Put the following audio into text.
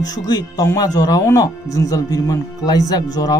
Sugui tongma jorao no jwngjal birman klaijak jorao.